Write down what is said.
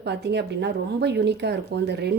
பார்த்தீங்க அப்படின்னா ரொம்ப யூனிக்காக இருக்கும். இந்த ரெண்டு.